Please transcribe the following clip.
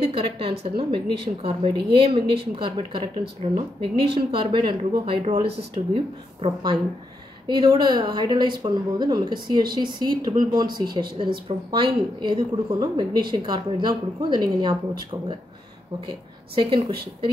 எது correct ஆன்சர்னா magnesium carbide. ஏன் magnesium carbide கரெக்ட்னு சொல்கிறோன்னா, magnesium carbide undergo hydrolysis to give propyne. இதோட ஹைட்ரலைஸ் பண்ணும்போது நமக்கு CH3 C triple bond CH, that is propyne. எது கொடுக்கணும்னா மெக்னீஷியம் கார்பைடு தான் கொடுக்கும். அதை நீங்கள் ஞாபகம் வச்சுக்கோங்க. Okay, second question.